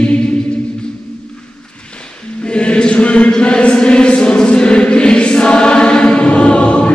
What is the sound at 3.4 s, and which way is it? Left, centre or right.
Choir, left.